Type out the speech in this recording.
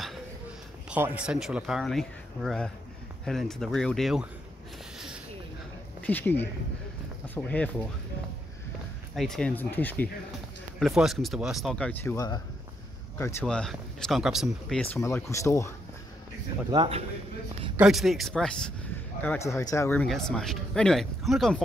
Party Central apparently. We're heading into the real deal. Tishki, that's what we're here for. ATMs and Tishki. Well, if worse comes to worst, I'll just go and grab some beers from a local store. Like that. Go to the Express, go back to the hotel room and get smashed. But anyway, I'm gonna go and find